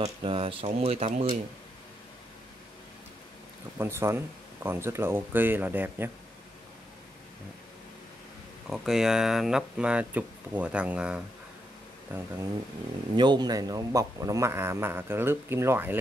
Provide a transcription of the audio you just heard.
Thuật 60 80. Các con xoắn còn rất là ok, là đẹp nhé. Có cái nắp chụp của thằng nhôm này, nó bọc, nó mạ cái lớp kim loại lên.